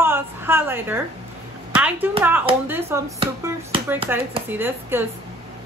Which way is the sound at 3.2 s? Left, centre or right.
Right.